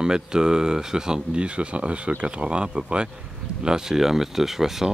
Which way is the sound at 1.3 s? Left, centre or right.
Right.